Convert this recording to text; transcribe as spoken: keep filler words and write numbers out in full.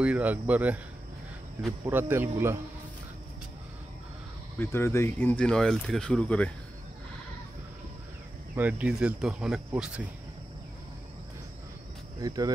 ওই একবারে যে পোড়া তেলগুলা ভিতরে দেই, ইঞ্জিন অয়েল থেকে শুরু করে মানে ডিজেল তো অনেক পড়ছেই। এইটারে।